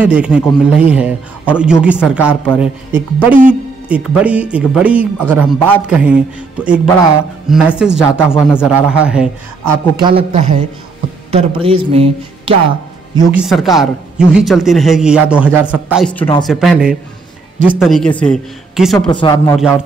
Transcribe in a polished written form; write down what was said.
देखने को मिल रही है और योगी सरकार पर एक बड़ी अगर हम बात कहें तो एक बड़ा मैसेज जाता हुआ नजर आ रहा है। आपको क्या लगता है, उत्तर प्रदेश में क्या योगी सरकार यूं ही चलती रहेगी या 2027 चुनाव से पहले जिस तरीके से केशव प्रसाद मौर्य और